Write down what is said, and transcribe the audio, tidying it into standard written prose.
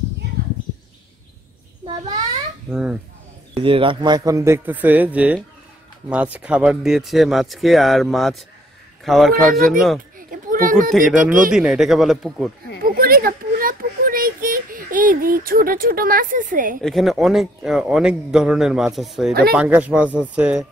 বাবা। এই যে রাহমা এখন দেখতেছে যে মাছ খাবার দিয়েছে মাছকে, আর মাছ খাবার খাওয়ার জন্য পুকুর থেকে, এটা নদী না, এটাকে বলে পুকুর। পুকুরে তো পুরো পুকুরে কি এই ছোট ছোট মাছ আছে? এখানে অনেক অনেক ধরনের মাছ আছে। এটা পাঙ্গাস মাছ আছে।